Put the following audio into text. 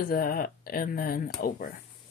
That and then over.